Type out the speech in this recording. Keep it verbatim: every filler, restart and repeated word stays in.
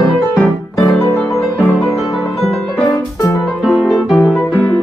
(no speech)